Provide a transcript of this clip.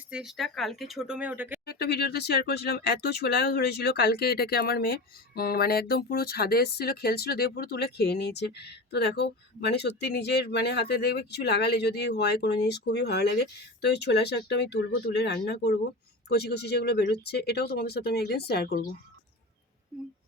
চেষ্টা কালকে ছোটো মেয়ে ওটাকে একটা ভিডিওতে শেয়ার করেছিলাম, এত ছোলাও ধরেছিল। কালকে এটাকে আমার মেয়ে মানে একদম পুরো ছাদে এসেছিলো, খেলছিল, দিয়ে পুরো তুলে খেয়ে নিয়েছে। তো দেখো মানে সত্যি নিজের মানে হাতে দেখবে কিছু লাগালে যদি হয় কোনো জিনিস খুবই ভালো লাগে। তো এই ছোলা শাকটা আমি তুলবো, তুলে রান্না করব। কচি কচি যেগুলো বেরোচ্ছে এটাও তোমাদের সাথে আমি একদিন শেয়ার করবো।